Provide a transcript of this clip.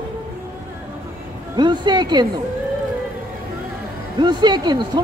軍政権のそ